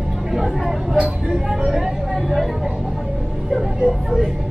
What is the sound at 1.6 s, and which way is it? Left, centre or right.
Vehicle, centre.